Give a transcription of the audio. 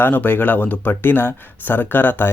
ಫಲಾನುಭವಿಗಳ ಒಂದು ಪಟ್ಟಿನ ಸರ್ಕಾರ.